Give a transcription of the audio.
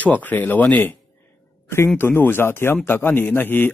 Chhuak hreh lo a ni. Hringtunu zahthiam tak a nihna hi.